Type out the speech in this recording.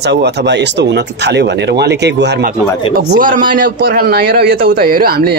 अथवा यस्तो हुन थाल्यो भनेर उहाँले केही गुहार माग्नु भएको थिएन? गुहार माग्ने पर्खाल नहेर यताउता हेऱ्यो हामीले।